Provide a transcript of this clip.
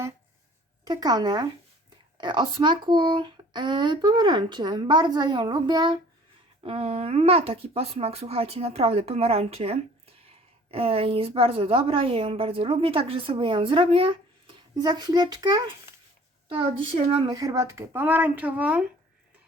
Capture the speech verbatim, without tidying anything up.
Tekanę o smaku y, pomarańczy. Bardzo ją lubię. Mm, Ma taki posmak, słuchajcie, naprawdę pomarańczy. Y, Jest bardzo dobra, ja ją bardzo lubię, także sobie ją zrobię za chwileczkę. To dzisiaj mamy herbatkę pomarańczową.